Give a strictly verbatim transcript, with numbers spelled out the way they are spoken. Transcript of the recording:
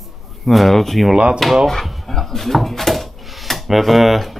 Nou, dat zien we later wel. Ja, zeker. We hebben.